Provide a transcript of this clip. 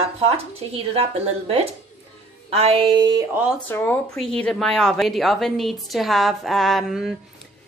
Pot to heat it up a little bit. I also preheated my oven. The oven needs to have